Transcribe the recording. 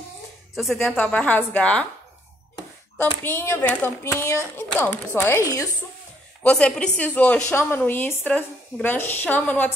Se você tentar, vai rasgar. Tampinha, vem a tampinha. Então, pessoal, é isso. Você precisou, chama no Instagram, chama no WhatsApp.